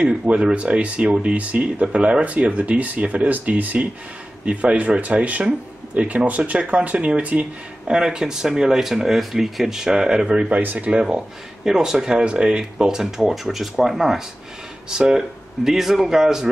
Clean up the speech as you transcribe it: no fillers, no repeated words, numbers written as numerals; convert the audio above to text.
Whether it's AC or DC, the polarity of the DC if it is DC, the phase rotation. It can also check continuity, and it can simulate an earth leakage at a very basic level. It also has a built-in torch, which is quite nice. So these little guys